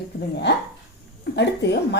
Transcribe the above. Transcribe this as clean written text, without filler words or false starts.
இருக்குதுங்க. அடுத்து.